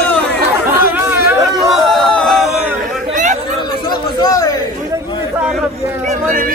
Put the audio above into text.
Los ojos, oye.